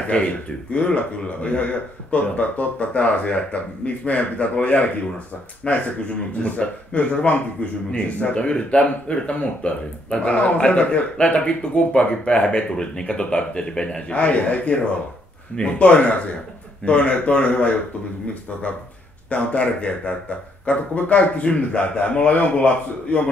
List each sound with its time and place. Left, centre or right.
0.1 s speech: left
14.1 s speech: left
15.8 s speech: left
19.3 s speech: left